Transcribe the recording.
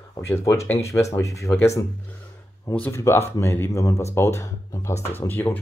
Habe ich jetzt, wollte ich eigentlich messen, habe ich viel vergessen. Man muss so viel beachten, meine Lieben, wenn man was baut, dann passt das. Und hier kommt